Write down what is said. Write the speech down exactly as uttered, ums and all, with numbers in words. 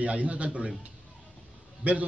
Ahí no está el problema. Ver.